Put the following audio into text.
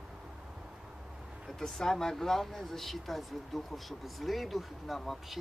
Это самая главная защита от злых духов, чтобы злые духи к нам вообще.